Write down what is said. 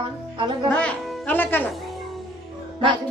અલગ. ના, અલગ અલગ.